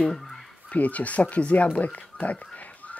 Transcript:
Pijecie soki z jabłek, tak?